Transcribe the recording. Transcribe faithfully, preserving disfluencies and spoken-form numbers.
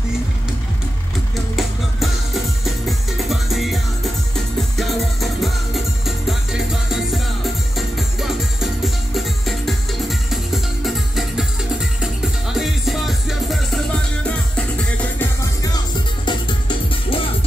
East Massive Festival, you know. If you never know. What?